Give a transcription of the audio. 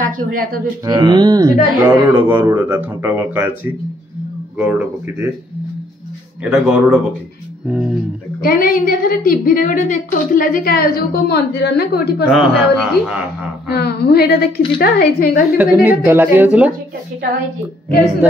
ଆଖି ଭଳିଆ ତ ଦୃଷ୍ଟି। ଗରୁଡ଼, ଗରୁଡ଼ଟା ଥଣ୍ଟ ବଙ୍କା ଅଛି, ଗରୁଡ଼ ପକ୍ଷୀଟିଏ। ଏଇଟା ଗରୁଡ଼ ପକ୍ଷୀ। କାହିଁକିନା ଇଣ୍ଡିଆ ଥରେ ଟିଭିରେ ଗୋଟେ ଦେଖଉଥିଲା ଯେ ଯୋଉ କୋଉ ମନ୍ଦିର ନା କୋଉଠି ପଶିଥିଲା ବୋଲିକି। ହଁ, ମୁଁ ସେଇଟା ଦେଖିଛି ତ, ହେଇଥିପାଇଁ କହିଲି। ମୁଁ କହିଲି ଏଇଟା ନିଦ ଲାଗି ଯାଉଥିଲା। ଛିଟ ହେଇଛି। କେତେ ସୁନ୍ଦର।